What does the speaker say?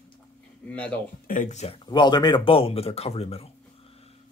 Metal. Exactly. Well, they're made of bone, but they're covered in metal.